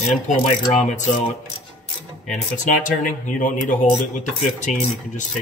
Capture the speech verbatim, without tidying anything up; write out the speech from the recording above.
And pull my grommets out. And if it's not turning, you don't need to hold it with the fifteen. You can just take